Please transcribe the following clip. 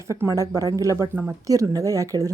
Perfect ಮಾಡೋಕೆ ಬರೋಂಗಿಲ್ಲ. But ನಮ್ಮ ಅತ್ತಿಯರು ನನಗೆ ಯಾಕೆ ಹೇಳಿದ್ರು.